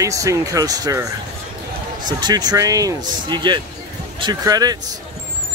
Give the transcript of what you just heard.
Racing coaster. So two trains, you get 2 credits.